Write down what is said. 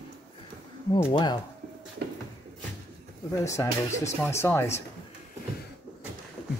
Oh wow. Look at those sandals, just my size.